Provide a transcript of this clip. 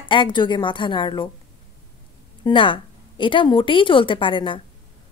একযোগে মাথা নাড়ল। না, এটা মোটেই চলতে পারে না।